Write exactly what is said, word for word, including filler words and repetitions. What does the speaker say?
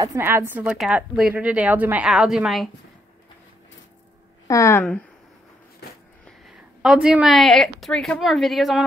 Got some ads to look at later today. I'll do my, I'll do my, um, I'll do my, I got three, couple more videos I want.